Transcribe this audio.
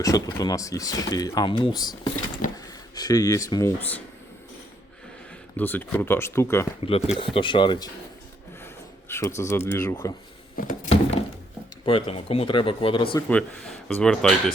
Що тут у нас є ще? А, мус. Ще є мус. Досить крута штука для тих, хто шарить. Що це за движуха. Поэтому, кому треба квадроцикли, звертайтесь.